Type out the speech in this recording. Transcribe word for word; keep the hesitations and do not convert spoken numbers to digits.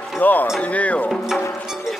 いや、いねえよ。